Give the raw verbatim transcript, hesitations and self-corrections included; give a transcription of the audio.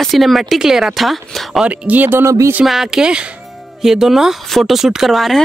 Cinematic ले रहा था और ये दोनों बीच में आके ये दोनों फोटो शूट करवा रहे हैं।